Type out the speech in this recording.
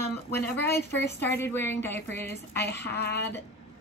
Whenever I first started wearing diapers, I had